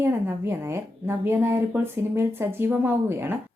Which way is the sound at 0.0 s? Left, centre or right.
Right.